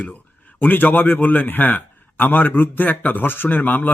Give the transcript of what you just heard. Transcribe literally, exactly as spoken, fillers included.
উনি জবাবে বললেন, হ্যাঁ, আমার বিরুদ্ধে একটা ধর্ষণের মামলা।